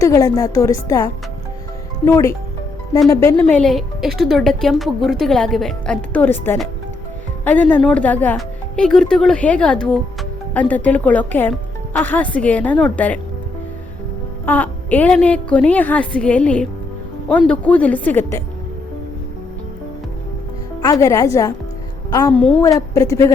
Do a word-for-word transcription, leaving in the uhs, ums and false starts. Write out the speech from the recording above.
ಗುರುತುಗಳನ್ನು ತೋರಿಸ್ತಾ, ನೋಡಿ, ನನ್ನ ಬೆನ್ನ ಮೇಲೆ ಎಷ್ಟು ದೊಡ್ಡ ಕೆಂಪು ಗುರುತುಗಳಾಗಿವೆ ಅಂತ ತೋರಿಸ್ತಾನೆ. ಅದನ್ನು ನೋಡಿದಾಗ ಈ ಗುರುತುಗಳು ಹೇಗಾದ್ವು ಅಂತ ತಿಳ್ಕೊಳ್ಳೋಕೆ ಆ ಹಾಸಿಗೆಯನ್ನು ನೋಡ್ತಾರೆ. ಆ ಏಳನೇ ಕೊನೆಯ ಹಾಸಿಗೆಯಲ್ಲಿ ಒಂದು ಕೂದಲು ಸಿಗುತ್ತೆ. ಆಗ ರಾಜ ಆ ಮೂವರ ಪ್ರತಿಭೆಗಳ.